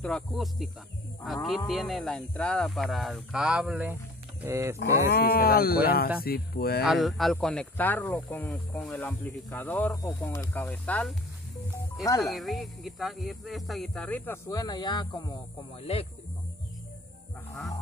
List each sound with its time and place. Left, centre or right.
0.0 s speech: centre
5.1 s speech: left
6.9 s speech: centre
12.2 s speech: centre; by 16.1 s left